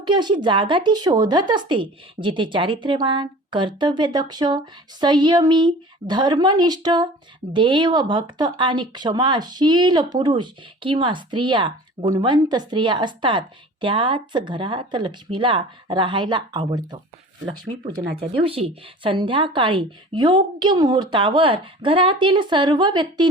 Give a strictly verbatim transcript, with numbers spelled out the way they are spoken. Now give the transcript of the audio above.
अशी जागा ती शोधत असते जिथे चारित्र्यवान, कर्तव्यदक्ष, संयमी, धर्मनिष्ठ, देवभक्त आणि क्षमाशील पुरुष किंवा स्त्रिया, गुणवंत स्त्रिया असतात. त्याच घरात लक्ष्मीला राहायला आवडतं. लक्ष्मीपूजनाच्या दिवशी संध्याकाळी योग्य मुहूर्तावर घरातील सर्व व्यक्ती.